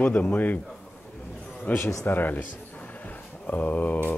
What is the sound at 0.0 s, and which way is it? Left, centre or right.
Speech, left.